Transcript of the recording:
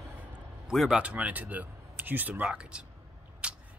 We're about to run into the Houston Rockets.